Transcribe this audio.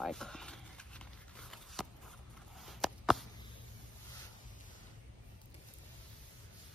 Aikaa.